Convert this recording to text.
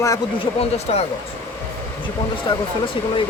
আপু 250 টাকা গজ, 250 টাকা গজ ছিল সেগুলো।